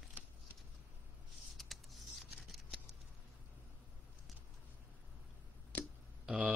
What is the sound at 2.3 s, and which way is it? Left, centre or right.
Scissors, centre.